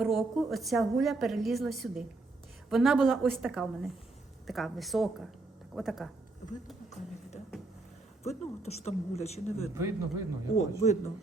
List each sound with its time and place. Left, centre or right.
0.0 s a woman's voice: centre
8.2 s a woman's voice: left
9.7 s speech: centre
10.5 s a woman's voice: left